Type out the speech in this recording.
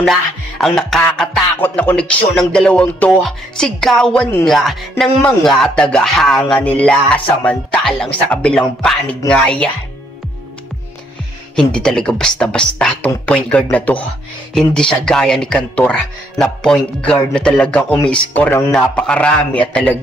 Na ang nakakatakot na koneksyon ng dalawang to, sigawan nga ng mga tagahanga nila. Samantalang sa kabilang panig nga, hindi talaga basta-basta tong point guard na to. Hindi siya gaya ni Kantor na point guard na talagang umi-score ng napakarami at talagang